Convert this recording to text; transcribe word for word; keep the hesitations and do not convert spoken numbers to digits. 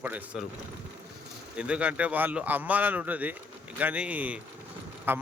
పడేస్తారు. ఎందుకంటే వాళ్ళు అమ్మాలని ఉంటుంది కానీ.